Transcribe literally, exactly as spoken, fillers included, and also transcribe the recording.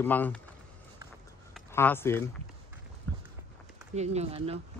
Mang Hasin. Yun yung ano.